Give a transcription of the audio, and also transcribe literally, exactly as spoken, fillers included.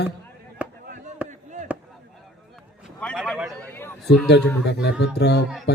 सुंदर चेंडू टाकलाय पत्र.